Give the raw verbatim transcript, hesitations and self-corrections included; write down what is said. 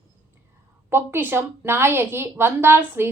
பொக்கிஷம், நாயகி, வந்தாள் ஸ்ரீ.